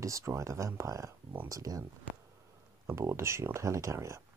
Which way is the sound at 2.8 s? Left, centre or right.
Right.